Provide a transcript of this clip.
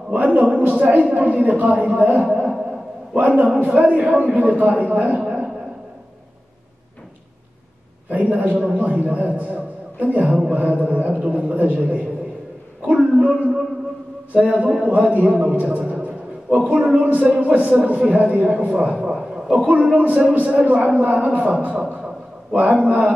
وأنه مستعد للقاء الله، وأنه فرح بلقاء الله، فإن أجل الله لآت، لن يهرب هذا العبد من أجله. كل سيذوق هذه الموتة، وكل سيوسد في هذه الحفرة، وكل سيسأل عما أنفق وعما.